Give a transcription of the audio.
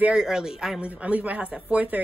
Very early. I'm leaving my house at 4:30.